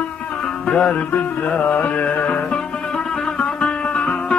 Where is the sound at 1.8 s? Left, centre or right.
Left.